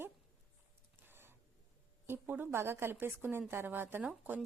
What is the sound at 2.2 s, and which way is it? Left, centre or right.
Speech, right.